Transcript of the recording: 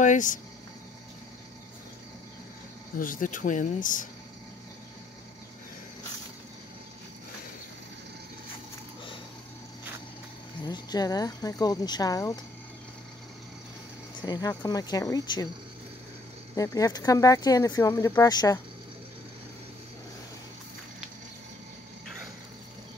Boys. Those are the twins. There's Jetta, my golden child, saying, how come I can't reach you? Yep, you have to come back in if you want me to brush you.